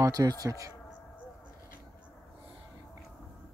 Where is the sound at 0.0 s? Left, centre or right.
Right.